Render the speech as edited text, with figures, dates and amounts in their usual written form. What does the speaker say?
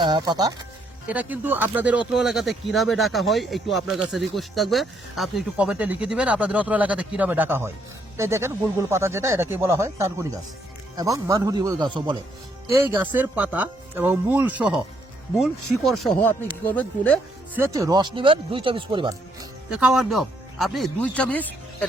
পাতা। এটা কিন্তু আপনাদের অত্র এলাকাতে কি নামে ডাকা হয় একটু আপনার কাছে রিকোয়েস্ট থাকবে, আপনি একটু কমেন্টে লিখে দিবেন আপনাদের অত্র এলাকাতে কি নামে ডাকা হয়। এই দেখেন গোল গোল পাতা যেটা, এটাকে বলা হয় থানকুনি গাছ এবং মানহুনি গাছও বলে। এই গাছের পাতা এবং মূল সহ, মূল শিকড় সহ আপনি কি করবেন, তুলে সেচে রস নেবেন 2 চামচ পরিমাণ। খাওয়ার নিয়ম, আপনি 2 চামচ।